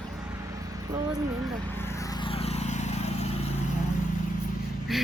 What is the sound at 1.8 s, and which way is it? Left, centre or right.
Vehicle, centre.